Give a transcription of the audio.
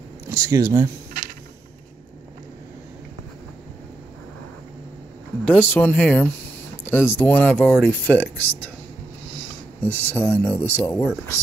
Excuse me. This one here is the one I've already fixed. This is how I know this all works.